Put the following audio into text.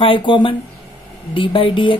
Five common, d by dx.